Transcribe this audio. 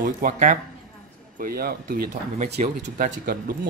Nối qua cáp với từ điện thoại với máy chiếu thì chúng ta chỉ cần đúng.